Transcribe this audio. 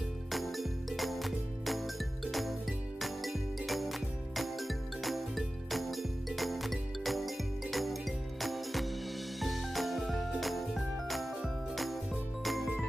(no speech)